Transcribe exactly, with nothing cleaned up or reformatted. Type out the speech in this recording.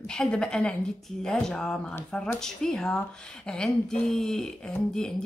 بحال دابا أنا عندي الثلاجة ما غنفرطش فيها، عندي عندي عندي.